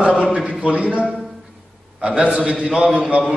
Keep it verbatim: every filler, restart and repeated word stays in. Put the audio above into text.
Volpe piccolina, al verso ventinove una volpe.